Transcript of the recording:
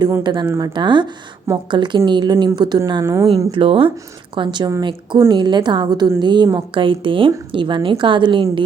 ఉంటుంది అనమాట. మొక్కలకి నీళ్లు నింపుతున్నాను ఇంట్లో. కొంచెం ఎక్కువ నీళ్ళే తాగుతుంది ఈ మొక్క అయితే. ఇవన్నీ కాదులేండి.